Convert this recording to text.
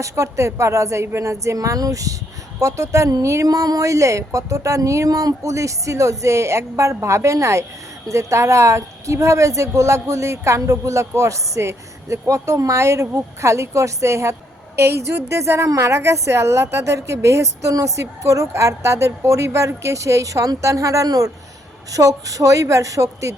করতে পারা যাইবে না যে মানুষ কতটা নির্মম হইলে, কতটা নির্মম পুলিশ ছিল যে একবার ভাবে নাই যে তারা কিভাবে যে গোলাগুলি কাণ্ডগুলা করছে, যে কত মায়ের বুক খালি করছে। হ্যাঁ, এই যুদ্ধে যারা মারা গেছে আল্লাহ তাদেরকে বেহেশত নসিব করুক, আর তাদের পরিবারকে সেই সন্তান হারানোর শোক সইবার শক্তি।